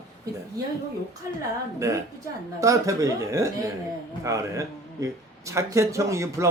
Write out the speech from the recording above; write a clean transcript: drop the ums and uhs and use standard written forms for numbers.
네. 이 아이로 요 칼라 너무 예쁘지 않나요? 따뜻해 보이게. 지금? 네. 가을에 이 자켓형 이.